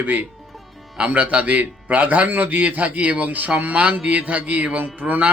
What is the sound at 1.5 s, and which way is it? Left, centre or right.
A man's voice, right.